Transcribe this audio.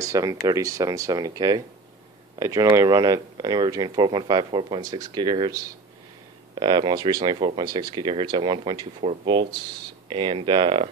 730 770K. I generally run it anywhere between 4.5 4.6 gigahertz. Most recently 4.6 gigahertz at 1.24 volts, and